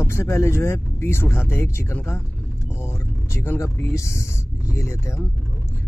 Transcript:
सबसे पहले जो है पीस उठाते हैं एक चिकन का, और चिकन का पीस ये लेते हैं हम।